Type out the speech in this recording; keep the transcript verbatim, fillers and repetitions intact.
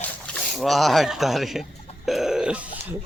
વાહ તારે.